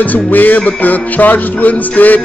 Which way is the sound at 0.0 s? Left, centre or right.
Left.